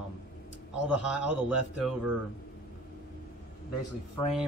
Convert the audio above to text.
All the leftover basically frame.